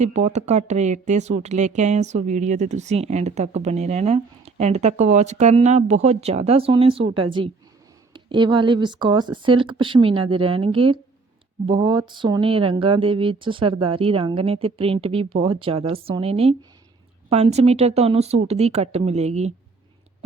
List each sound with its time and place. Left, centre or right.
0.0 s speech: right